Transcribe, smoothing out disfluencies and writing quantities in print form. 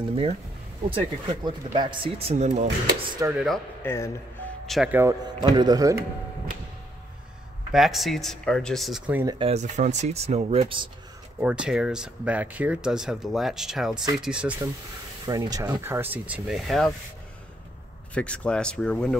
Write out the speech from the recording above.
In the mirror. We'll take a quick look at the back seats and then we'll start it up and check out under the hood. Back seats are just as clean as the front seats, no rips or tears back here. It does have the latch child safety system for any child car seats you may have. Fixed glass rear window.